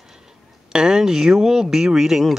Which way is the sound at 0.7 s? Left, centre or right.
Centre.